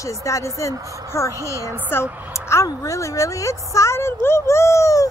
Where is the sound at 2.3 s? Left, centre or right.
Left.